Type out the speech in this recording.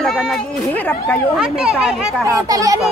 Talaga naghihirap kayo. May tali kahapon.